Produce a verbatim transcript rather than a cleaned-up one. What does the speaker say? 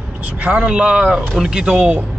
सुबहान अल्लाह, उनकी तो।